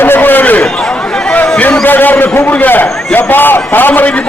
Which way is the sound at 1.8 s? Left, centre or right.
Left.